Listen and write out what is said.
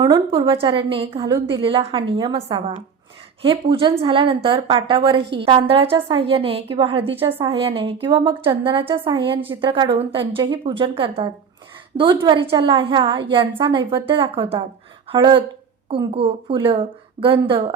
म्हणून पूर्वाचार्यांनी घालून दिलेला हा नियम असावा. हे पूजन झाल्यानंतर पाटावरही तांदळाच्या साह्याने किंवा हळदीच्या साह्याने किंवा मग चंदनाच्या साह्याने चित्र काढून त्यांचेही पूजन करतात. दूध ज्वारीच्या लाह्या यांचा नैवेद्य दाखवतात. हळद, कुंकू, फुलं, गंध.